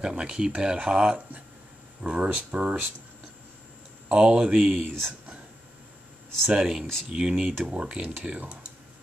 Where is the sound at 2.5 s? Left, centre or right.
Right.